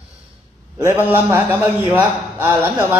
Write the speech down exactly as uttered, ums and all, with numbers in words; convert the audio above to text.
Lê Văn Lâm hả? Cảm ơn nhiều hả? À, lãnh rồi mà.